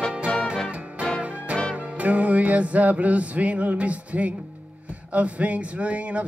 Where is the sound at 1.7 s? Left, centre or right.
Right.